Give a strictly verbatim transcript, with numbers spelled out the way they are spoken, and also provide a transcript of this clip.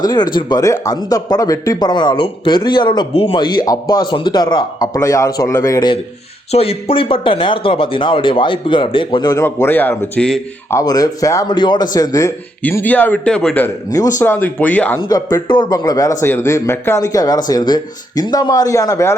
அதுலேயும் நடிச்சிருப்பாரு. அந்த படம் வெற்றி படம்னாலும் பெரிய அளவில் பூம் ஆகி அப்பாஸ் வந்துட்டாரா அப்பெல்லாம் யாரும் சொல்லவே கிடையாது. ஸோ இப்படிப்பட்ட நேரத்தில் பார்த்தீங்கன்னா அவருடைய வாய்ப்புகள் அப்படியே கொஞ்சம் கொஞ்சமாக குறைய ஆரம்பித்து அவர் ஃபேமிலியோடு சேர்ந்து இந்தியா விட்டே போயிட்டார். நியூசிலாந்துக்கு போய் அங்கே பெட்ரோல் பங்கில் வேலை செய்கிறது, மெக்கானிக்காக வேலை செய்கிறது, இந்த மாதிரியான வேலை.